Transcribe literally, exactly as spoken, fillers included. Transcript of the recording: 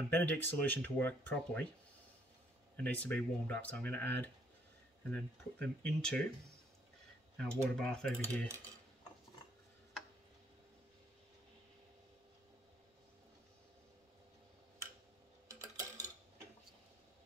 Benedict solution to work properly, it needs to be warmed up. So I'm gonna add and then put them into our water bath over here.